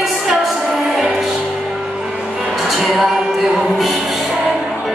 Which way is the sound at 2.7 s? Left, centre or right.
Centre.